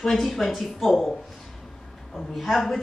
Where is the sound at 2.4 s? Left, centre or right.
Centre.